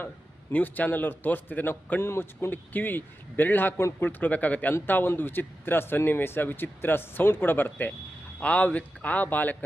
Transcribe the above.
News channel ಅವ್ರು ತೋರಿಸ್ತಿದ್ರೆ ನಾವು ಕಣ್ಣು ಮುಚ್ಕೊಂಡು ಕಿವಿ ಬೆರಳು ಹಾಕ್ಕೊಂಡು ಕುಳಿತುಕೊಳ್ಬೇಕಾಗತ್ತೆ. ಅಂಥ ಒಂದು ವಿಚಿತ್ರ ಸನ್ನಿವೇಶ, ವಿಚಿತ್ರ ಸೌಂಡ್ ಕೂಡ ಬರುತ್ತೆ. ಆ ಬಾಲಕ.